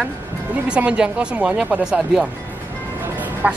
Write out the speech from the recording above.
Ini bisa menjangkau semuanya pada saat diam. Pas.